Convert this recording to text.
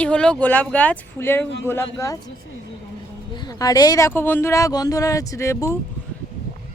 এই হলো গোলাপ গাছ, ফুলের গোলাপ গাছ। আর এই দেখো বন্ধুরা গন্ধরাজ লেবু।